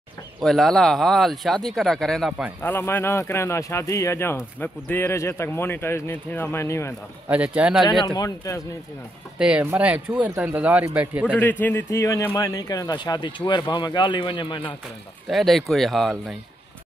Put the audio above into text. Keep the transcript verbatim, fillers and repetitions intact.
ओए लाला हाल शादी करा करेंदा पाए? लाला मैं ना करेंदा शादी अजा, मैं को देर है जे तक मोनेटाइज नहीं थींदा मैं नहीं वेंदा। अच्छा channel channel monetise नहीं थींदा। ते मरे छुएर त इंतजार ही बैठी है। बुढ़ड़ी थींदी थी वने मैं नहीं करेंदा शादी, छुएर भावें गाली वने मैं ना करेंदा। तेरे कोई हाल नहीं।